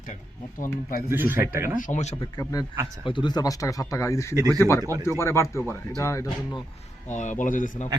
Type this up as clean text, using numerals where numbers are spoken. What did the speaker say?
টাকা বর্তমান প্রাইস। 260 টাকা না? সময় সাপেক্ষে আপনার হয়তো 205 টাকা, 7 টাকা এদিক সেদিক হইতে পারে, কমতেও পারে, বাড়তেও পারে। এটার জন্য বলা যাইতেছে না।